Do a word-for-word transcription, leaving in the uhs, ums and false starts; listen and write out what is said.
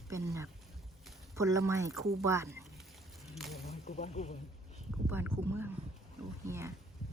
เป็นแบบผลไม้คู่บ้าน กูบ้านกูเมือง คู่บ้านคู่เมืองโอ้เฮีย